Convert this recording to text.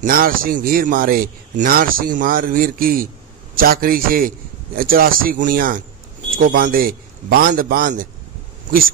नार सिंह वीर मारे, नार सिंह मार वीर की चाकरी से 84 गुणिया को बांधे, बांध बांध। किस।